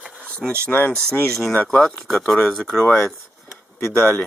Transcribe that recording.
Начинаем с нижней накладки, которая закрывает педали.